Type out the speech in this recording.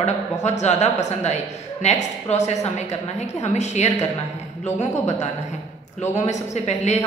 Product बहुत ज़्यादा पसंद आए, नेक्स्ट प्रोसेस हमें करना है कि हमें शेयर करना है, लोगों को बताना है। लोगों में सबसे पहले।